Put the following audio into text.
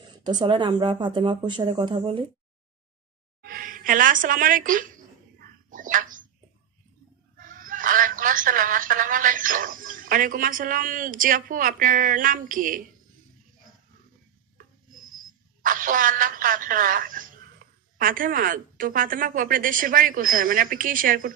তো চলেন আমরা ফাতেমা আপুর সাথে কথা বলি। হ্যালো, আসসালামু আলাইকুম। ওয়ালাইকুম আসসালাম, আসসালামু আলাইকুম। ওয়ালাইকুম আসসালাম। জি আপু, আপনার নাম কি? আপু, আমার নাম ফাতেমা। ফাতেমা। তো ফাতেমা আপু, আপনার দেশের বাড়ি কোথায়? মানে আপনি কি শেয়ার করতে